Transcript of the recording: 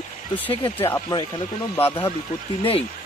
তো সেক্ষেত্রে আপনার এখানে কোনো বাধা বিপত্তি নেই।